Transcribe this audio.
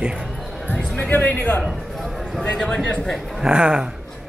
इसमें क्या नहीं निकालो, जबरदस्त है। हाँ।